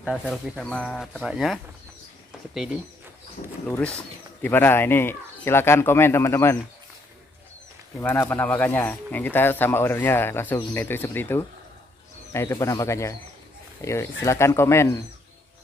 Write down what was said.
Kita selfie sama ternaknya seperti ini, lurus. Gimana ini? Silakan komen teman-teman. Gimana penampakannya? Yang kita sama ownernya langsung, nah itu seperti itu. Nah itu penampakannya. Ayo silakan komen.